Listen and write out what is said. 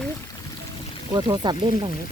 กลัวโทรศัพท์เล่นบ้างเลย